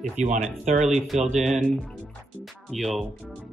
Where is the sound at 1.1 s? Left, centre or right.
Centre.